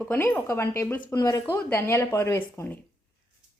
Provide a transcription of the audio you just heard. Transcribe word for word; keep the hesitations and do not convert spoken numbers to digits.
ఒక one table spoon వరకు ధనియాల పౌడర్ వేసుకోండి.